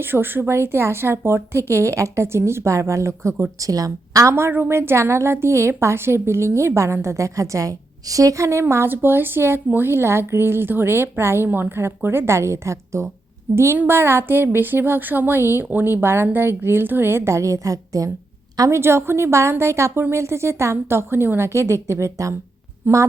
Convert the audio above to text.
শ্বশুরবাড়িতে আসার পর থেকে একটা জিনিস বারবার লক্ষ্য করছিলাম। আমার রুমের জানালা দিয়ে পাশের বিল্ডিংয়ের বারান্দা দেখা যায়। সেখানে মাঝবয়সী এক মহিলা গ্রিল ধরে প্রায়ই মন খারাপ করে দাঁড়িয়ে থাকতো। দিন বা রাতের বেশিরভাগ সময়ই উনি বারান্দার গ্রিল ধরে দাঁড়িয়ে থাকতেন। আমি যখনই বারান্দায় কাপড় মেলতে যেতাম তখনই ওনাকে দেখতে পেতাম।